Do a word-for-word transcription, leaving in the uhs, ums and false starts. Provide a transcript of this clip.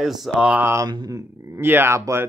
Um, yeah, but.